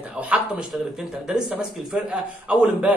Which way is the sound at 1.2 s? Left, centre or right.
Centre.